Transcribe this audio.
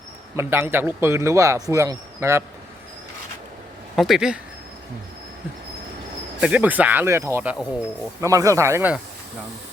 มันดังจากลูกปืนหรือว่าเฟืองนะครับ ลองติดดิ ติดได้ปรึกษาเลยถอดอะโอ้โหน้ำมันเครื่องถ่ายยังไง ยัง